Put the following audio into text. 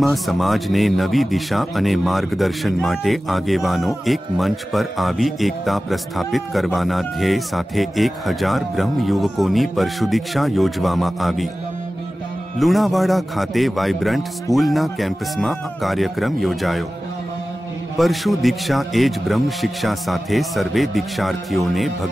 સમાજને નવી દિશા અને માર્ગદર્શન માટે આગેવાનો એક મંચ પર આવી એકતા પ્રસ્થાપિત કરવાના ધ્યેય સાથે 1000 બ્રહ્મ યુવકોની પરશુદીક્ષા યોજવામાં આવી. લુણાવાડા ખાતે વાઇબ્રન્ટ સ્કૂલના કેમ્પસમાં આ કાર્યક્રમ યોજાયો. પરશુ દીક્ષા એ જ બ્રહ્મ શિક્ષા સાથે સર્વે દીક્ષાર્થીઓને.